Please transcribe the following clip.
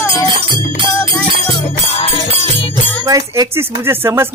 Guys एक चीज मुझे समझ।